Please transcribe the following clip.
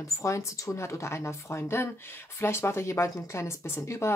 Freund zu tun hat oder einer Freundin. Vielleicht war da jemand ein kleines bisschen über.